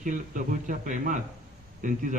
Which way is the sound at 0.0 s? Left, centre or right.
Right.